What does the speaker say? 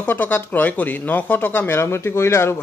টকাত ক্ৰয় কৰি 900 টকা মেৰামতি কৰিলে আৰু।